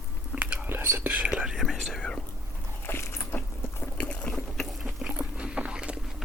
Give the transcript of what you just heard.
Ya lezzetli şeyler yemeyi seviyorum.